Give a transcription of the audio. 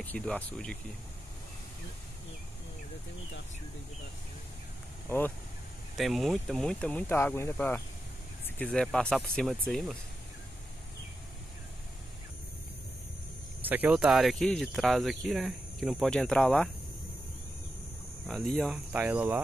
Aqui do açude aqui. Ainda tem muito açude aí debaixo. Oh, tem muita, muita, muita água ainda pra se quiser passar por cima disso aí, moço. Isso aqui é outra área aqui, de trás aqui, né? Que não pode entrar lá. Ali, ó, tá ela lá.